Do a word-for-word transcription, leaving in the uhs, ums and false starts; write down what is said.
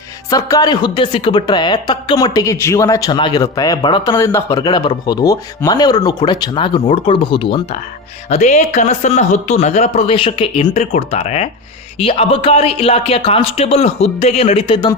ಸರ್ಕಾರಿ ಹುದ್ದೆ ಸಿಕ್ಕಿಬಿಟ್ರೆ ತಕ್ಕ ಮಟ್ಟಿಗೆ ಜೀವನ ಚೆನ್ನಾಗಿರುತ್ತೆ, ಬಡತನದಿಂದ ಹೊರಗಡೆ ಬರಬಹುದು, ಮನೆಯವರನ್ನು ಕೂಡ ಚೆನ್ನಾಗಿ ನೋಡ್ಕೊಳ್ಬಹುದು ಅಂತ. ಅದೇ ಕನಸನ್ನ ಹೊತ್ತು ನಗರ ಪ್ರದೇಶಕ್ಕೆ ಎಂಟ್ರಿ ಕೊಡ್ತಾರೆ. ಈ ಅಬಕಾರಿ ಇಲಾಖೆಯ ಕಾನ್ಸ್ಟೇಬಲ್ ಹುದ್ದೆಗೆ ನಡೀತಿದ್ದಂಥ.